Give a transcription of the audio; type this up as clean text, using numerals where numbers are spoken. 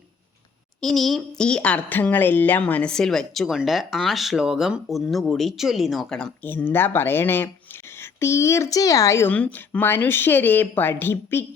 ഇനി ഈ അർത്ഥങ്ങളെല്ലാം മനസ്സിൽ വച്ചുകൊണ്ട് ആ ശ്ലോകം ഒന്നുകൂടി ചൊല്ലി നോക്കണം. എന്താ പറയണേ? തീർച്ചയായും മനുഷ്യരെ പഠിപ്പിക്കാൻ.